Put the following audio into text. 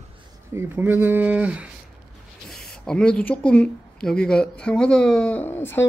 여기 보면은 아무래도 조금 여기가 사용.